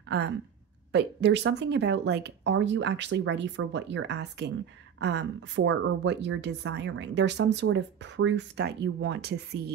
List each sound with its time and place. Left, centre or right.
0.9 s speech: right